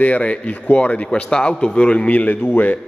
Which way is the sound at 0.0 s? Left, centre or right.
Left.